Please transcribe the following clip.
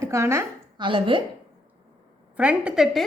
இதுக்கான அளவு ஃப்ரண்ட் தட்டு.